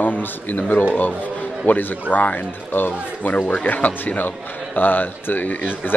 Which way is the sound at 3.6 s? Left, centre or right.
Left.